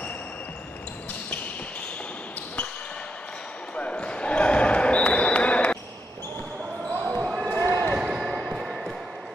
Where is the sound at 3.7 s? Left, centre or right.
Left.